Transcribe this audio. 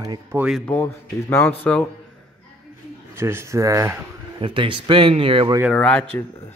You can pull these bolts, these mounts out. Just if they spin, you're able to get a ratchet.